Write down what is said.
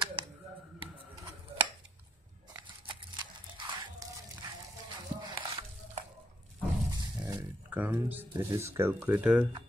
Here it comes. This is calculator.